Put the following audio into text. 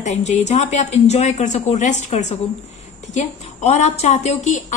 Time चाहिए जहां पे आप एंजॉय कर सको, रेस्ट कर सको, ठीक है। और आप चाहते हो कि